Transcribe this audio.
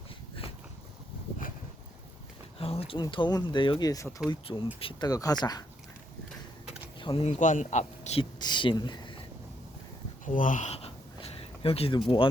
아, 좀 더운데 여기에서 더위 좀 피다가 가자. 현관 앞 키친. 와, 여기도 뭐.